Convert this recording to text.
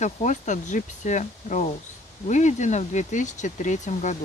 Хоста Джипси Роуз. Выведена в 2003 году.